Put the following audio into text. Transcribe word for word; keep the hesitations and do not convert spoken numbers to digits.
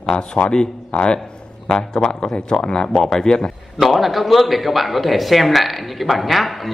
à, xóa đi. Đấy. Đây, các bạn có thể chọn là bỏ bài viết này. Đó là các bước để các bạn có thể xem lại những cái bản nháp.